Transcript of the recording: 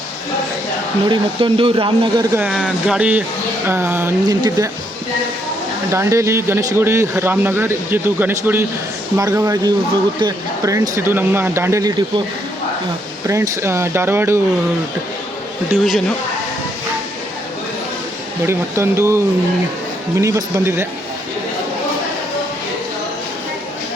ನೋಡಿ, ಮತ್ತೊಂದು ರಾಮನಗರ್ ಗಾಡಿ ನಿಂತಿದ್ದೆ. ದಾಂಡೇಲಿ, ಗಣೇಶಗುಡಿ, ರಾಮನಗರ್. ಇದು ಗಣೇಶಗುಡಿ ಮಾರ್ಗವಾಗಿ ಹೋಗುತ್ತೆ ಫ್ರೆಂಡ್ಸ್. ಇದು ನಮ್ಮ Dandeli depot friends, Dharwad division. ನೋಡಿ, ಮತ್ತೊಂದು ಮಿನಿ ಬಸ್ ಬಂದಿದೆ.